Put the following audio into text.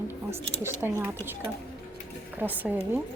Ось такі штаняточка красиві.